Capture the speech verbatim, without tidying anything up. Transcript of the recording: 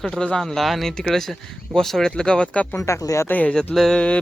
कटरच आणला आणि तिकडे गोसावळ्यातलं गवत कापून टाकलंय. आता ह्याच्यातलं.